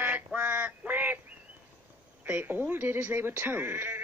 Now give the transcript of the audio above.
They all did as they were told.